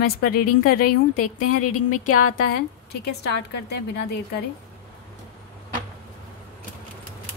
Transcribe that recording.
मैं इस पर रीडिंग कर रही हूँ, देखते हैं रीडिंग में क्या आता है। ठीक है, स्टार्ट करते हैं बिना देर करे।